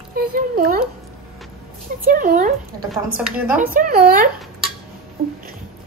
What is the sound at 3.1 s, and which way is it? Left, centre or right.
Speech, centre.